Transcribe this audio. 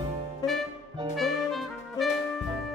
(no speech)